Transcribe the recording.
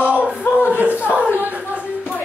Oh, fuck, it's fine.